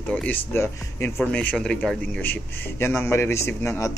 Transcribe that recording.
Is the information regarding your ship. Yan ang marireceive ng ating